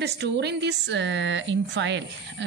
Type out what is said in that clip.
Storing this in file.